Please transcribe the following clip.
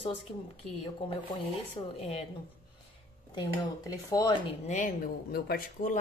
Pessoas que eu, como eu conheço, tem o meu telefone, né, meu particular.